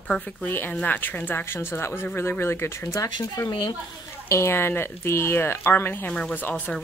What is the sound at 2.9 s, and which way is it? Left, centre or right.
Speech, left.